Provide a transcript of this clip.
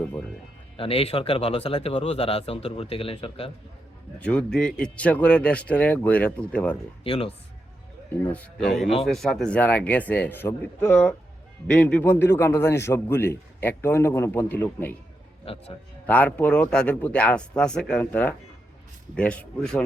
পড়বে। মানে এই সরকার ভালো চালাইতে পারবো যারা আছে অন্তর্বর্তীকালীন সরকার? যদি ইচ্ছা করে দেশটারে গইরা তুলতে পারবে। ইউনুস। ইউনুসের সাথে যারা গেছে সবই তো বিএনপি পন্থী লোক, আমরা জানি সবগুলি, একটা অন্য কোনো পন্থী লোক নাই। আচ্ছা। তারপরেও তাদের প্রতি আস্থা আছে, কারণ তারা দেশ পরিচালনা।